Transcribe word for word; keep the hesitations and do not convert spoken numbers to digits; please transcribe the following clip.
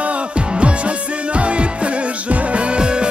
noćas je najteže.